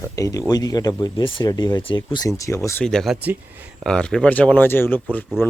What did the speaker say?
এই ওইদিকে একটা বেশ রেডি হয়েছে 21 ইঞ্চি, অবশ্যই দেখাচ্ছি। আর পেপার চাপানো হয়েছে, এগুলো পুরোনো।